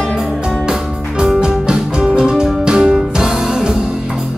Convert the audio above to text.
Várok.